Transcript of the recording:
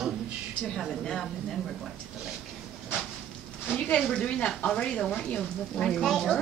To have a nap, and then we're going to the lake. You guys were doing that already though, weren't you? The pine cones.